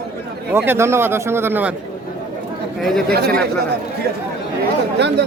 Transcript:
ওকে, ধন্যবাদ, অসংখ্য ধন্যবাদ। এই যে দেখছেন আপনারা।